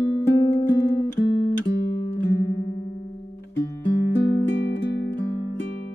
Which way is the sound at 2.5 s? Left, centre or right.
Left.